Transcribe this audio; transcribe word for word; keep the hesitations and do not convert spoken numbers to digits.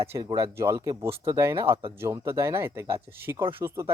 গাছের গোড়ার জলকে বসতে দেয় না, অর্থাৎ জমতে দেয় না। এতে গাছের শিকড় সুস্থ থাকে।